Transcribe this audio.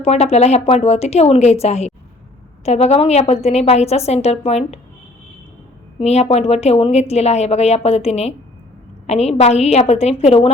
Point आपल्याला ह्या पॉईंटवरती ठेवून घ्यायचा आहे. तर बघा, मग या पद्धतीने बाहीचा सेंटर पॉईंट मी ह्या पॉईंटवर ठेवून घेतलेला आहे. बघा, या पद्धतीने आणि बाही या पद्धतीने फिरवून.